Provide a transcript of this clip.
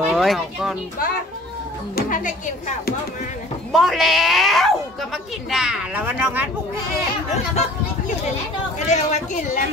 ย ก่อน บ่ทันได้กินข้าวบ่มานะ บ่แล้วก็มากินด่าแล้วว่าน้องงานพวกแก ก็เดี๋ยวว่ากินแล้ว